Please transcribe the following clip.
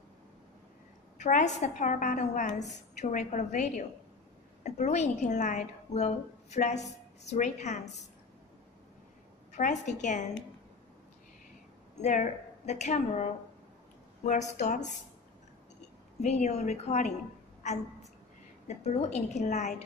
Press the power button once to record video. The blue indicator light will flash 3 times. Press it again. The camera will stop video recording and the blue indicator light.